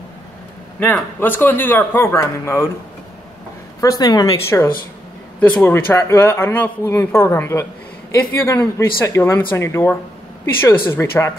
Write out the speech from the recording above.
Now, let's go into our programming mode. First thing we're going to make sure is this will retract. Well, I don't know if we will program, but if you're going to reset your limits on your door, be sure this is retract.